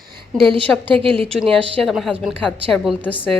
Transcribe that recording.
Daily shop থেকে লিচু নিয়ে আসছে, আমার হাজব্যান্ড খাচ্ছে আর বলতেছে।